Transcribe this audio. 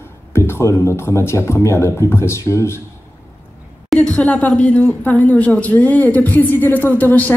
Pétrole, notre matière première la plus précieuse. D'être là parmi nous aujourd'hui et de présider le centre de recherche.